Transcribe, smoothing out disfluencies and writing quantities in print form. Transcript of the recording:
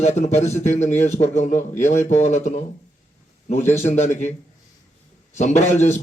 అతని పరిస్థితి ఏంది నియోజకవర్గంలో? ఏమైపోవాలి అతను? నువ్వు చేసిన దానికి సంబరాలు.